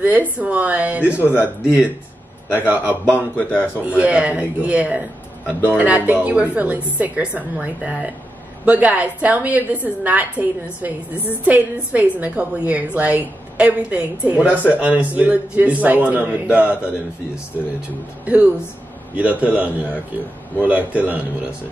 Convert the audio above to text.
This one. This was a date. Like a banquet or something like that. Yeah. I don't remember. And I think you were feeling sick or something like that. But guys, tell me if this is not Tayden's face. This is Tayden's face in a couple years. Like, everything, Tayden. What I say, honestly, you look just like this is one of my daughter them face, to the truth. Whose? Either Telani or Kia. More like Telani, what I say.